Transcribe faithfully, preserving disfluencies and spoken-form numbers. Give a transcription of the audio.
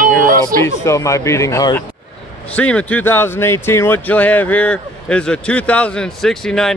Hero, be still my beating heart. SEMA two thousand eighteen, what you'll have here is a two thousand sixty-nine.